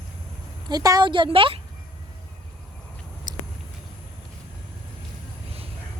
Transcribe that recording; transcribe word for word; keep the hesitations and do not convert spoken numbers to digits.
May tao dyan, be?